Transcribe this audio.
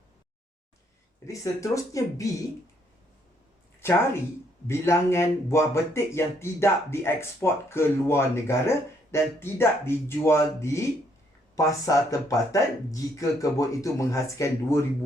Jadi seterusnya B, cari bilangan buah betik yang tidak dieksport ke luar negara dan tidak dijual di pasar tempatan jika kebun itu menghasilkan 2000.